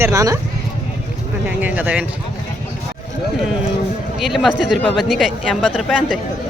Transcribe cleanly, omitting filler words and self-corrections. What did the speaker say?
ನಾನು ಹೆಂಗೆ ಹೆಂಗೆ ಅದಾವೇನ್ರಿ. ಇಲ್ಲಿ ಮಸ್ತ್ ಇದ್ರಿಪ್ಪ ಬದ್ನಿಕಾಯಿ, 80 ರೂಪಾಯಿ ಅಂತೆ.